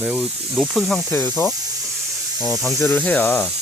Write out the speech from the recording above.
매우 높은 상태에서 방제를 해야.